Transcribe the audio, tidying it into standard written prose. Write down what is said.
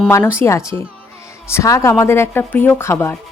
মানুষই আছে। শাক আমাদের একটা প্রিয় খাবার।